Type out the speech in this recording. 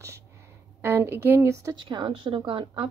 And again, your stitch count should have gone up.